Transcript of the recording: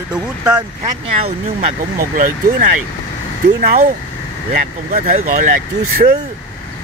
Đủ tên khác nhau nhưng mà cũng một loại chuối này. Chuối nấu là cũng có thể gọi là chuối sứ.